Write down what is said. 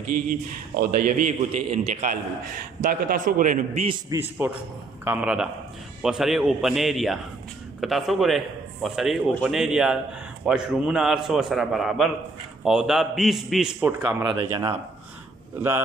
کیږي او د یوې ګوتې انتقال وي. دا که تاسو ګورئ نو 20 20 فوټ کمره ده، ورسره اوپن ایریا، که تاسو ګورئ ورسره اوپن ایریا، واشرومونه هر څه ورسره برابر، او دا 20 20 فوټ کمره ده جناب. دا.